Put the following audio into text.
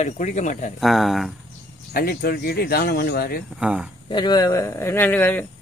குளிக்க மாட்டார். அள்ளி தொளிச்சிக்கிட்டு தானம் பண்ணுவார். சரி, என்னன்னு.